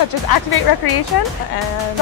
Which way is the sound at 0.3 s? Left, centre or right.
Left.